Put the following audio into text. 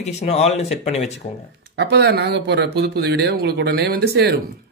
ஆல்னு set பண்ணி வச்சுக்கோங்க. அப்பதான் நாங்க போடுற புது புது வீடியோ உங்களுக்கு உடனே வந்து சேரும்.